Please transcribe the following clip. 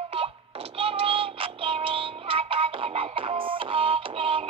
Chicken wing, hot dog and bologna.